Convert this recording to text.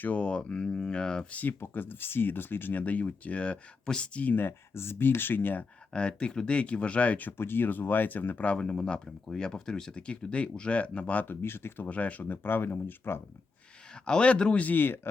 Що всі дослідження дають постійне збільшення тих людей, які вважають, що події розвиваються в неправильному напрямку. І я повторюся, таких людей вже набагато більше тих, хто вважає, що не в правильному, ніж правильному. Але, друзі,